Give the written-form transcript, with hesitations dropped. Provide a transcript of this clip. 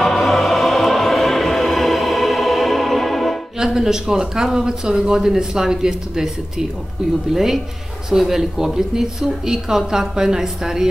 Glazbena škola Karlovac ove godine slavi 210. Jubilej, svoju veliku obljetnicu i kao takva je najstarija.